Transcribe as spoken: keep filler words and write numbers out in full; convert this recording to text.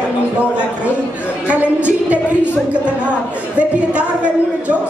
Mblodha krejt, kalemxhinjtë e krisur këtë natë dhe pjetarëve mu në gjoks.